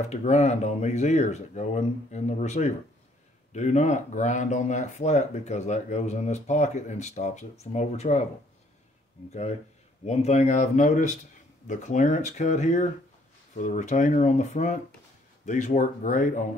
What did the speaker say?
To grind on these ears that go in the receiver. Do not grind on that flap because that goes in this pocket and stops it from overtravel. Okay. One thing I've noticed, the clearance cut here for the retainer on the front, these work great on